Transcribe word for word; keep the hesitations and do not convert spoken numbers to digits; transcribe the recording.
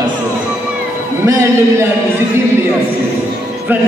Müəllimlərinizi dinləyəsiniz. Və